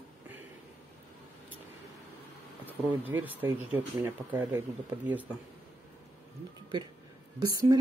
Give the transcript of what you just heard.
Откроет дверь, стоит, ждет меня, пока я дойду до подъезда. Ну, теперь бисмилля.